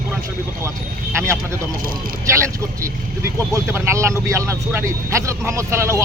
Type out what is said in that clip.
কোরআন শরীফে কোথাও আছে, আমি আপনাদের ধর্ম গ্রহণ করবো। চ্যালেঞ্জ করছি, যদি বলতে পারেন আল্লাহ নবী, আল্লাহ সুরানি হযরত মুহাম্মদ সাল্লাল্লাহু।